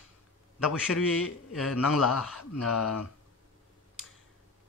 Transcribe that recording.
བདག་པོ་ཤར་བའི་ནང་ལ།